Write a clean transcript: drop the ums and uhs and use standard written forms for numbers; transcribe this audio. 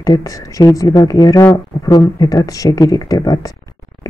შეიძლება კი არა, უფრო მეტად შეგირიგდებათ.